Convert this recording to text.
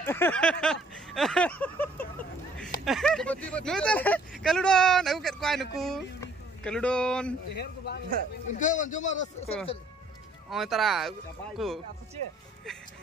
ᱱᱩᱭ ᱛᱟᱦᱞᱮ ᱠᱟᱞᱩᱰᱚᱱ ᱟᱹᱜᱩ ᱠᱮᱫ ᱠᱚᱣᱟᱭ ᱱᱩᱠᱩ᱾ ᱠᱟᱞᱩᱰᱚᱱ᱾ ᱤᱱᱠᱟᱹ ᱵᱟᱝ ᱡᱚᱢᱟ ᱨᱟᱥ᱾ ᱱᱚᱜᱼᱚᱭ ᱛᱟᱨᱟ ᱠᱚ᱾